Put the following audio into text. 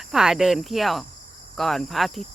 พาเดินเที่ยวก่อนพระอาทิตย์